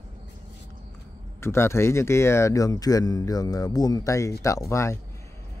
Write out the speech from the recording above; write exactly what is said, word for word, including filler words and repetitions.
Chúng ta thấy những cái đường truyền, đường buông tay tạo vai.